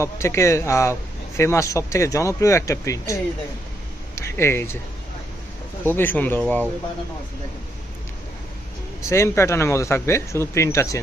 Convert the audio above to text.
সব থেকে ফেমাস, সব থেকে জনপ্রিয় একটা প্রিন্ট। এই যে খুবই সুন্দর, ওয়াও। সেম প্যাটার্নের মধ্যে থাকবে, শুধু প্রিন্টটা চেঞ্জ।